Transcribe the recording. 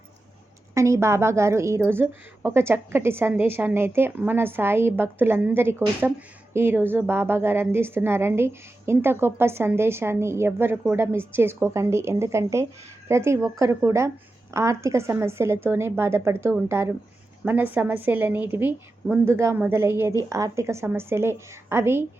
అని బాబాగారు ఈరోజు ఒక చక్కటి సందేశాన్ని అయితే మన సాయి భక్తులందరి కోసం ఈరోజు బాబాగారు అందిస్తున్నారండి. ఇంత గొప్ప సందేశాన్ని ఎవ్వరు కూడా మిస్ చేసుకోకండి. ఎందుకంటే ప్రతి ఒక్కరు కూడా ఆర్థిక సమస్యలతోనే బాధపడుతూ ఉంటారు. మన సమస్యలనేటివి ముందుగా మొదలయ్యేది ఆర్థిక సమస్యలే. అవి.